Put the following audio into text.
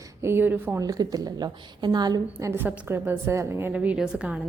ഈ ഒരു ഫോണിൽ കിട്ടില്ലല്ലോ. എന്നാലും എന്റെ സബ്സ്ക്രൈബേഴ്സ് അല്ലെങ്കിൽ എന്റെ വീഡിയോസ് കാണുന്ന